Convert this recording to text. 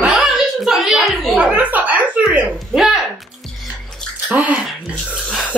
I don't listen to you anymore. I'm gonna stop answering. Yeah.